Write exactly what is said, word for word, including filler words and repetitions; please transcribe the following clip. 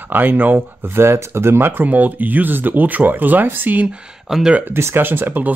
I know that the macro mode uses the ultrawide. Because I've seen under discussions Apple dot